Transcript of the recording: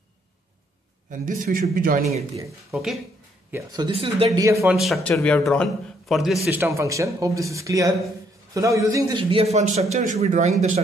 And this we should be joining at the end. Okay, yeah, so this is the df1 structure we have drawn for this system function. Hope this is clear. So now using this df1 structure, we should be drawing the